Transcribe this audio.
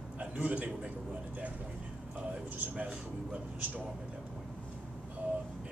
I knew that they would make a run at that point. It was just a matter of could we weather the storm at that point.